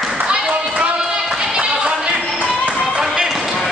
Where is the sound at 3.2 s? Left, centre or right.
Centre.